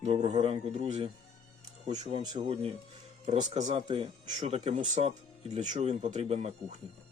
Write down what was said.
Доброго ранку, друзі. Хочу вам сьогодні розказати, що таке мусат і для чого він потрібен на кухні.